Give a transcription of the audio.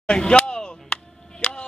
Go! Go!